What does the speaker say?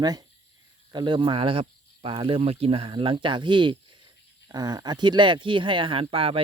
ไหม ก็เริ่มมาแล้วครับปลาเริ่มมากินอาหารหลังจากที่ อาทิตย์แรกที่ให้อาหารปลาไป